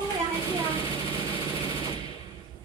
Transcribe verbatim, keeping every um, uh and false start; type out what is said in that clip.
不良还是啊。